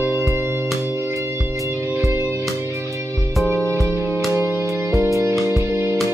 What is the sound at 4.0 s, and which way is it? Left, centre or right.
Music, right.